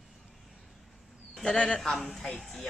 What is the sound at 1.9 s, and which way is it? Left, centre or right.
Speech, centre.